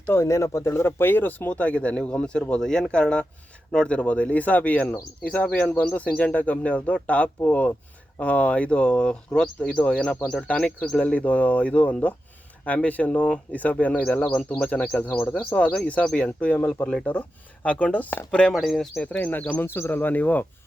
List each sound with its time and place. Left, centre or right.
0.1 s speech: left; by 18.5 s centre
18.5 s speech: centre
18.9 s speech: left
19.6 s speech: left